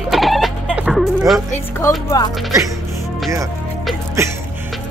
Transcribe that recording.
Huh? It's cold rock. Yeah.